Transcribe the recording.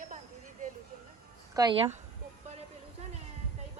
કયા? ઉપર પેલું છે ને કઈ.